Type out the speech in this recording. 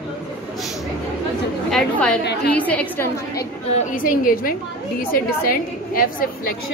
Add fire, ई से extension, ई से engagement, D से डिसेंट, एफ से फ्लेक्शन।